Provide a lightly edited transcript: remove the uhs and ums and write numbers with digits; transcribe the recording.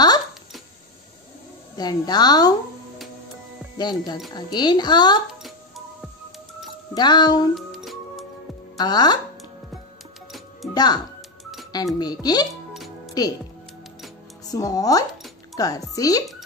Up, then down, then again up, down, up, down, and make it tail. Small cursive.